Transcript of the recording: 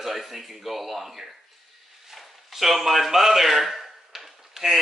I think and go along here. So my mother